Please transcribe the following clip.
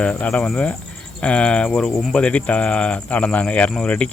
தடம் வந்து ஒரு 9 அடி தடம் தாங்க. 200 அடிக்கு.